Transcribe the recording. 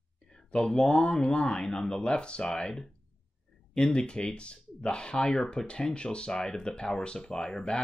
The long line on the left side indicates the higher potential side of the power supply or battery.